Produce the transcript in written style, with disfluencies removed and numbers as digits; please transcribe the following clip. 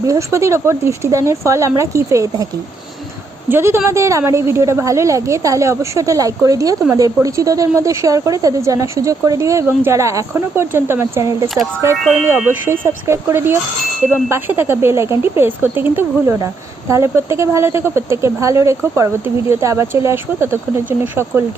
বৃহস্পতির ওপর দৃষ্টিদানের ফল আমরা কি পেয়ে থাকি। যদি তোমাদের আমার এই ভিডিওটা ভালো লাগে তাহলে অবশ্যই এটা লাইক করে দিও, তোমাদের পরিচিতদের মধ্যে শেয়ার করে তাদের জানার সুযোগ করে দিও এবং যারা এখনও পর্যন্ত আমার চ্যানেলটা সাবস্ক্রাইব করোনি অবশ্যই সাবস্ক্রাইব করে দিও এবং পাশে থাকা বেল আইকনটি প্রেস করতে কিন্তু ভুলো না। তাহলে প্রত্যেকে ভালো থেকো, প্রত্যেকে ভালো রেখো। পরবর্তী ভিডিওতে আবার চলে আসবো। ততক্ষণের জন্য সকলকে।